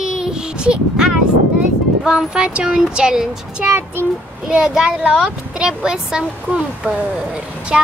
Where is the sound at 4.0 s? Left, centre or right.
Left.